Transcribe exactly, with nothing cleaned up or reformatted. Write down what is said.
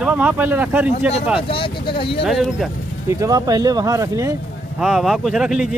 वहाँ पहले रखा रिंचिया के पास। नहीं नहीं रुक जा, इटवा पहले वहाँ रख ले। हाँ वहाँ कुछ रख लीजिए।